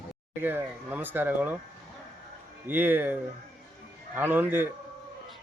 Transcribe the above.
ನಮಸ್ಕಾರಗಳು. ಈ ಆನಂದಿ.